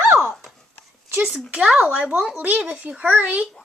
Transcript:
Stop! Just go. I won't leave if you hurry.